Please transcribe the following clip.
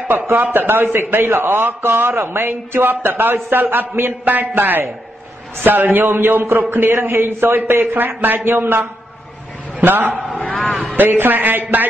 ប្រកបទៅដោយសេចក្តីល្អក៏រមែងជាប់ទៅដោយសិលអត់មានដាច់ដែរ។ សិលញោមគ្រប់គ្នានឹងហេងសយ ពេលខ្លះដាច់ញោមណោះ ណោះ ពេលខ្លះអាចដាច់។